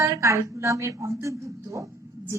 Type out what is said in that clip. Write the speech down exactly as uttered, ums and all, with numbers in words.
কারিকুলামের অন্তর্ভুক্ত যে।